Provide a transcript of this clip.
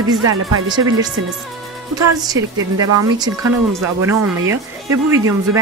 Bizlerle paylaşabilirsiniz. Bu tarz içeriklerin devamı için kanalımıza abone olmayı ve bu videomuzu